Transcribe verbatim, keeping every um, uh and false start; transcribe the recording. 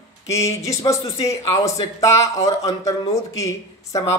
कि जिस वस्तु से आवश्यकता और अंतर्नोद की समाप्ति।